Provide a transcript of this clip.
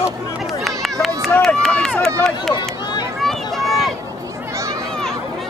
Cut inside, right foot.